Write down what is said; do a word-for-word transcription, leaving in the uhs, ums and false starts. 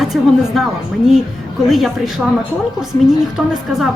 Цього не знала. Мені, коли я прийшла на конкурс, мені ніхто не сказав.